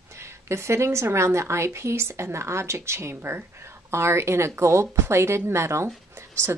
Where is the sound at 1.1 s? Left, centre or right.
Right.